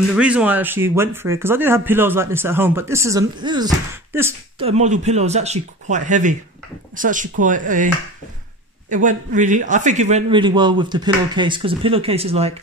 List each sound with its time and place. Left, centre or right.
0.1 s speech: centre; by 7.9 s right
8.9 s speech: right